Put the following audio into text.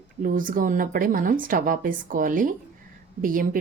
లూజ్గా ఉన్నప్పుడే మనం స్టవ్ ఆపేసుకోవాలి. బియ్యం.